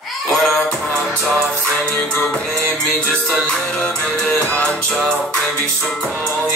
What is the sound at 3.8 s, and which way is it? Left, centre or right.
Music, centre.